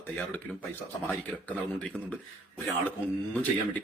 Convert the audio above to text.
തയ്യാറെടുപ്പിലും പൈസ സമാഹരിക്കലൊക്കെ നടന്നുകൊണ്ടിരിക്കുന്നുണ്ട്. ഒരാൾക്കൊന്നും ചെയ്യാൻ വേണ്ടി.